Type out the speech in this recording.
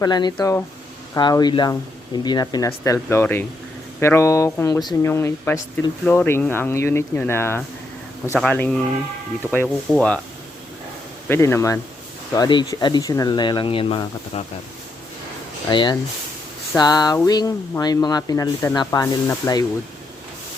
Pala nito, kahoy lang, hindi na pinastel flooring. Pero kung gusto nyong ipa-steel flooring ang unit nyo na kung sakaling dito kayo kukuha, pwede naman. So additional na lang yan, mga katrakar. Ayan. Sa wing, may mga pinalitan na panel na plywood.